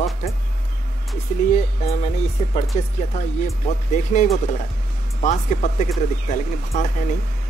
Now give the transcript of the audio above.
Soft है, इसलिए मैंने इसे परचेस किया था। ये बहुत देखने में बहुत अच्छा लगा है, बांस के पत्ते की तरह दिखता है, लेकिन बांस है नहीं।